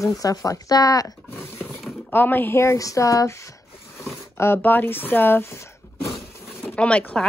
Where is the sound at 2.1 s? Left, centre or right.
Left.